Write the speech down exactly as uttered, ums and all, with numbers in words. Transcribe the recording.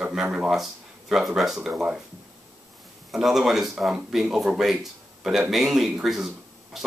Of memory loss throughout the rest of their life. Another one is um, being overweight, but that mainly increases.